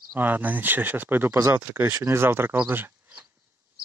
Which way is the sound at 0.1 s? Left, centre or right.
Right.